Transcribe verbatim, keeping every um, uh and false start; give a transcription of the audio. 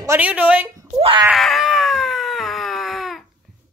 What are you doing? Wah!